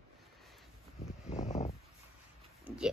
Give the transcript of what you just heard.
Yeah.